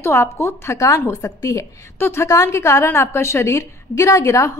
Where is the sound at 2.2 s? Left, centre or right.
Left.